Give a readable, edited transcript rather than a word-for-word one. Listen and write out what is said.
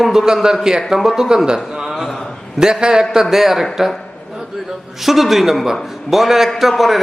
দোকানদার কি এক নম্বর দোকানদার? দেখায় একটা, দেয় আর একটা, শুধু দুই নম্বর। বলে একটা, পরে।